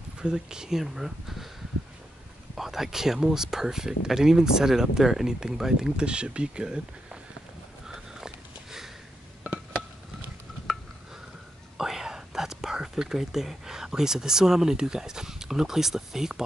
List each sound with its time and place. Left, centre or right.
0.2 s speech: centre
2.5 s speech: centre
11.7 s speech: centre